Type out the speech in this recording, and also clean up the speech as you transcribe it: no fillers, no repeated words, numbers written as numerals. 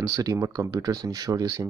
Remote computers ensure your SIM.